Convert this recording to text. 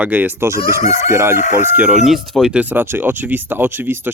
Jest to, żebyśmy wspierali polskie rolnictwo i to jest raczej oczywista oczywistość.